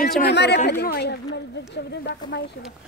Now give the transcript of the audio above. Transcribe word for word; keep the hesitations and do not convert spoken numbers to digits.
Ce mai Mai repede. Noi. Să vedem dacă mai e ceva.